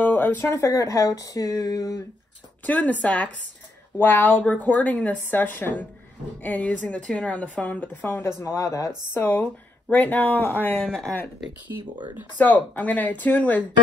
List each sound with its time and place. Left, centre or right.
0.0 s a sound: left
0.6 s speech: left
2.6 s a woman's voice: centre
8.2 s speech: left
9.1 s a woman's voice: left
10.8 s speech: centre
12.4 s a woman's voice: left